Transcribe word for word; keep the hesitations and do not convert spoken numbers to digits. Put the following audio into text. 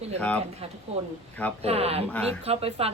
ไปเลย ครับ แล้วกันค่ะทุกคน ครับผม ค่ะ อ่ะ รีบเข้าไปฟัง